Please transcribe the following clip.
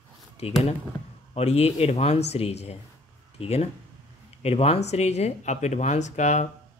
ठीक है ना। और ये एडवांस सीरीज है, ठीक है ना, एडवांस सीरीज है। आप एडवांस का